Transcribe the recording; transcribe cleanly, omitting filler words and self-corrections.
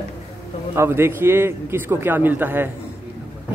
अब देखिए किसको क्या मिलता है।